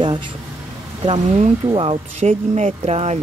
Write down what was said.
Acho. Tá muito alto, cheio de metralha.